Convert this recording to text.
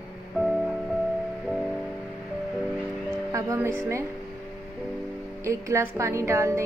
अब हम इसमें 1 गिलास पानी डाल देंगे।